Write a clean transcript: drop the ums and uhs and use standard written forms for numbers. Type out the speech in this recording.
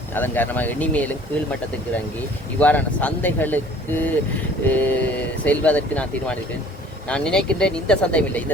அதன் காரணமாக இனிமேலும் கீழ்மட்டத்துக்கு இறங்கி இவ்வாறான சந்தைகளுக்கு செல்வதற்கு நான் தீர்மானிக்கிறேன். நான் நினைக்கின்றேன் இந்த சந்தையும் இல்லை, இந்த